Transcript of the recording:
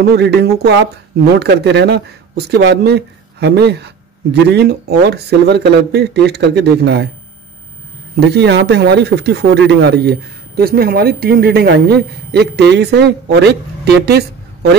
दोनों रीडिंगों को आप नोट करते रहना। उसके बाद में हमें ग्रीन और सिल्वर कलर पे टेस्ट करके देखना है। देखिए यहाँ पे हमारी 54 रीडिंग आ रही है, तो इसमें हमारी 3 रीडिंग आई है, एक 23 है और एक 33 और।